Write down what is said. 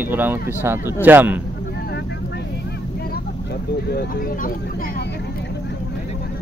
Kurang lebih 1 jam. 1, 2, 3.